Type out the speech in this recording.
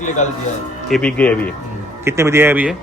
निकाल दिया है. ये बिक गए अभी? कितने में दिया है अभी ये?